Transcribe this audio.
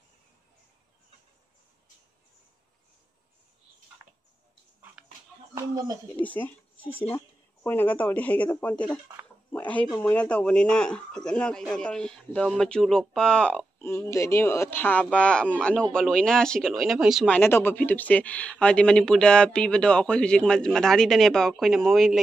ꯁꯦꯠꯂꯤꯁꯦ ꯁꯤꯁꯤꯅ ꯑꯩꯈꯣꯏꯅꯒ ꯇꯧꯔꯗꯤ ꯍꯩꯒꯗꯕ ꯄꯣꯠꯇꯦꯗ꯫ ꯃꯣꯏ ꯑꯍꯩꯕ ꯃꯣꯏꯅ ꯇꯧꯕꯅꯤꯅ ꯐꯖꯅ ꯀꯩꯅꯣ ꯇꯧꯔꯤ꯫ ꯑꯗꯣ ꯃꯆꯨ ꯂꯣꯛꯄ, ꯑꯗꯩꯗꯤ ꯊꯥꯕ, ꯑꯅꯧꯕ ꯂꯣꯏꯅ ꯁꯤꯒ ꯂꯣꯏꯅ ꯐꯪꯉꯤ꯫ ꯁꯨꯃꯥꯏꯅ ꯇꯧꯕ ꯐꯤꯗꯨꯞꯁꯦ ꯍꯥꯏꯗꯤ ꯃꯅꯤꯄꯨꯔꯗ ꯄꯤꯕꯗꯣ ꯑꯩꯈꯣꯏ ꯍꯧꯖꯤꯛ ꯃꯙꯥꯔꯤꯗꯅꯦꯕ ꯑꯩꯈꯣꯏꯅ ꯃꯣꯏ ꯂꯩ꯫